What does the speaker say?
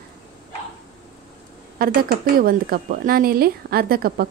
ಅರ್ಧ ಕಪ್ಪಿಗೆ 1 ಕಪ್, ನಾನಿಲ್ಲಿ ಅರ್ಧ ಕಪ್.